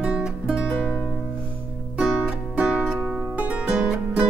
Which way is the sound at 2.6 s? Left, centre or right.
Centre.